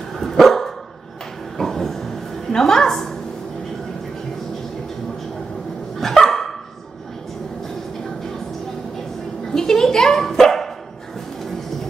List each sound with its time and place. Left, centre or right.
0.2 s dog: centre
5.9 s dog: centre
9.5 s dog: centre